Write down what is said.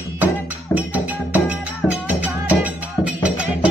अरे।